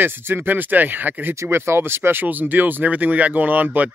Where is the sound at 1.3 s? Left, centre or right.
Right.